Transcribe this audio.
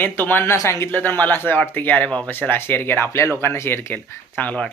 तुम्हाला सांगितलं तर मला असं वाटतं की अरे बाबा, चला शेअर केलं, आपल्या लोकांना शेअर केलं, चांगलं वाटलं.